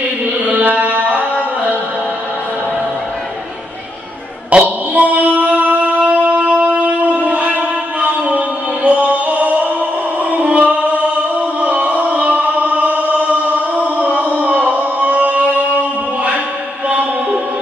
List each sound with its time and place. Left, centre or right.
0.6 s carnatic music: right
4.5 s a sound: right
5.6 s wind instrument: right
10.3 s music: right
11.6 s a sound: right
16.9 s music: right